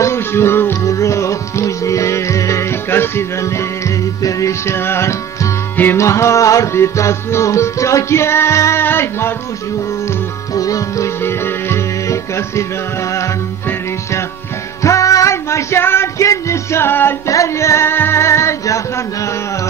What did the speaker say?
Marushu muje kasirane perişan Himahar ditasum çakey marushu muje kasiran perişan. Hay maşan kendisi derye jahana.